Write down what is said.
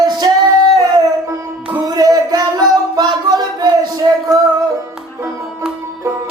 এসে ঘুরে গেল পাগল বেশে গো।